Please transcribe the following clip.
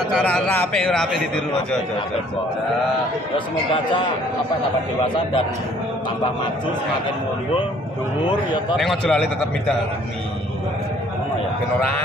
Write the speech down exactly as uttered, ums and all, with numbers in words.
Cara rapi rapi ditiru aja aja aja. Ya semoga aja apa tambah dewasa dan tambah maju, semakin mumbul, dhuwur ya toh. Neng ojo lali tetep midak bumi. Ngono ya. Ben ora.